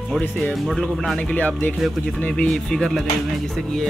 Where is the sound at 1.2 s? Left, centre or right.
Left.